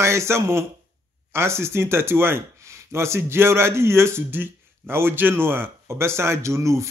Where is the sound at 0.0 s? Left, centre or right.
Right.